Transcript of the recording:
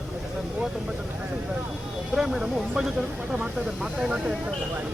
Sir, 39 ಜನ class ಇಲ್ಲ. ಒಬ್ಬರೇ ಮೇಡಮ್ 9 ಜನಕ್ಕೂ ಪಾಠ ಮಾಡ್ತಾ ಇದ್ದಾರೆ, ಮಾಡ್ತಾ ಇಲ್ಲ ಅಂತ ಹೇಳ್ತಾ ಇದ್ದಾರೆ.